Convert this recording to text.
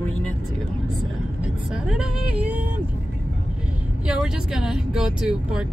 Arena too. So it's Saturday and yeah, we're just gonna go to Park.